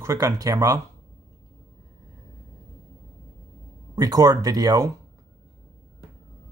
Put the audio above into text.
Click on camera, record video.